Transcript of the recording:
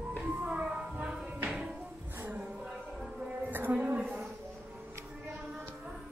Come.